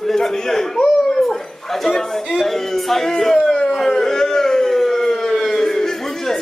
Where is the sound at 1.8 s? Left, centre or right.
Centre.